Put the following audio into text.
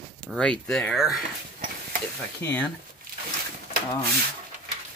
Right there, if I can.